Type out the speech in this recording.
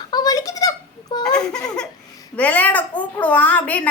வலிக்குதுடா. விளையாட கூப்பிடுவான் அப்படியே.